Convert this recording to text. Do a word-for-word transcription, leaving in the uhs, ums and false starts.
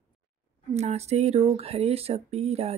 नासे रोग हरे सब पीरा।